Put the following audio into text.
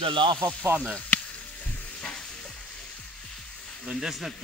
Der Lava-Pfanne. Wenn das net